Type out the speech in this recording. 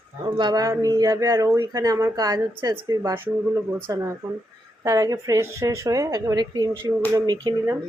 ওর বাবা নিয়ে যাবে। আর ওইখানে আমার কাজ হচ্ছে আজকে ওই বাসনগুলো গোছানো। এখন তার আগে ফ্রেশ ফ্রেশ হয়ে একেবারে ক্রিম ট্রিমগুলো মেখে নিলাম।